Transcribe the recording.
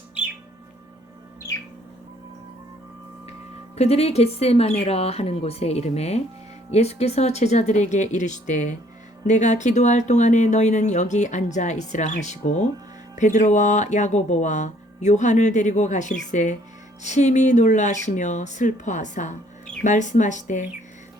그들이 겟세마네라 하는 곳에 이르매 예수께서 제자들에게 이르시되 내가 기도할 동안에 너희는 여기 앉아 있으라 하시고 베드로와 야고보와 요한을 데리고 가실새 심히 놀라시며 슬퍼하사 말씀하시되.